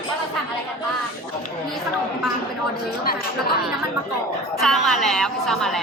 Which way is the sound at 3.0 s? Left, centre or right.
Left.